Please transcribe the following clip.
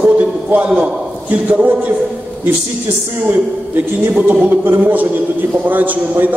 Проходить буквально кілька років, і всі ті сили, які нібито були переможені тоді помаранчевим Майданом,